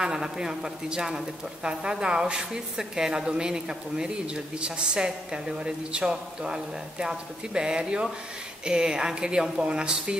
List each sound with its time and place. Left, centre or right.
0.0 s speech: centre